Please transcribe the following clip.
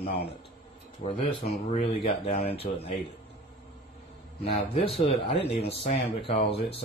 On it, where this one really got down into it and ate it. Now this hood I didn't even sand because it's